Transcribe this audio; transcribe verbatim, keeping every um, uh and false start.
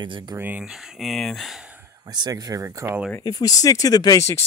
Shades of green, and my second favorite color. If we stick to the basics.